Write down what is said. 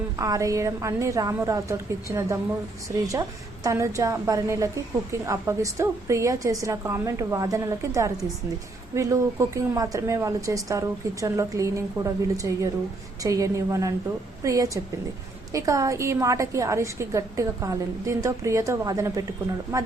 ఆరేయడం అన్ని రాము రాథోడ్కి ఇచ్చిన దమ్ము శ్రీజ తనుజ భరణిలకి కుకింగ్ అప్పగిస్తూ ప్రియా చేసిన కామెంట్ వాదనలకి దారితీసింది. వీళ్ళు కుకింగ్ మాత్రమే వాళ్ళు చేస్తారు, కిచెన్లో క్లీనింగ్ కూడా వీళ్ళు చెయ్యరు, చెయ్యనివ్వనంటూ ప్రియా చెప్పింది. ఇక ఈ మాటకి హరీష్కి గట్టిగా కాలింది. దీంతో ప్రియతో వాదన పెట్టుకున్నాడు.